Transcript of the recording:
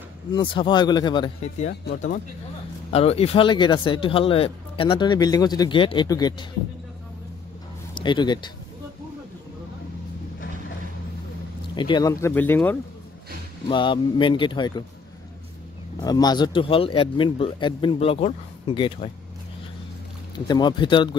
চাফা হৈ গ'ল একেবাৰে এতিয়া বৰ্তমান। আৰু ইফালে গেট আছে, এইটো হ'ল এনাটনি বিল্ডিঙৰ যিটো গেট, এইটো গেট, এইটো এনাটনি বিল্ডিঙৰ মেইন গেট হয় এইটো। মাজতটো হ'ল এডমিন ব্লকৰ গেট হয়। এতিয়া মই ভিতৰত।